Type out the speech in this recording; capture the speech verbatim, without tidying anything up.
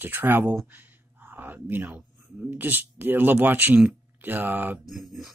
to travel. Uh, you know, just I love watching uh,